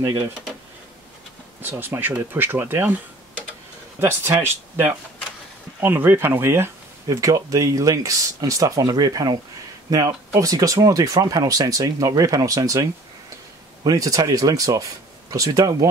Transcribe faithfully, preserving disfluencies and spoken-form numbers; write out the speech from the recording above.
Negative. So let's make sure they're pushed right down. That's attached. Now, on the rear panel here, we've got the links and stuff on the rear panel. Now, obviously, because we want to do front panel sensing, not rear panel sensing, we need to take these links off, because we don't want